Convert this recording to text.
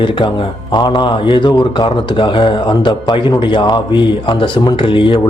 இருக்காங்க. ஆனா ஏதோ ஒரு காரணத்துக்காக அந்த பையனுடைய ஆவி அந்த சிமெண்ட்ரிலேயே.